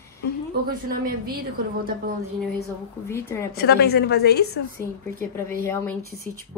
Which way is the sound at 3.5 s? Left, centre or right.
Left.